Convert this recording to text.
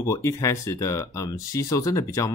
如果一开始的吸收真的比较。